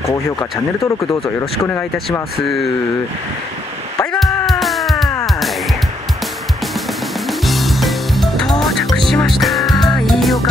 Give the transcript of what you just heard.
高評価、チャンネル登録どうぞよろしくお願いいたします。バイバーイ。到着しました。飯岡。